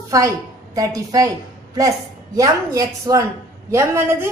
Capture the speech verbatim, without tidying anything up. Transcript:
Five thirty five plus m x one. M என்னது?